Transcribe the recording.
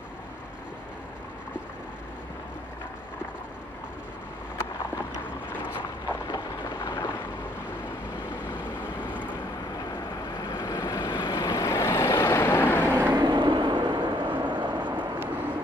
(no speech)